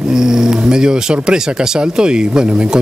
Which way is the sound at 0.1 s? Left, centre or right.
Centre.